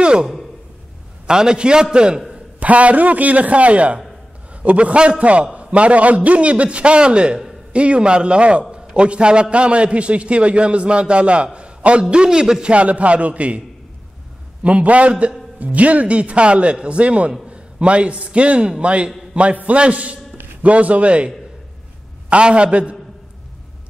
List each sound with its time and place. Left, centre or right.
0.0 s a sound: centre
1.2 s a man's voice: centre
2.3 s a man's voice: right
14.6 s a man's voice: right
22.3 s a man's voice: right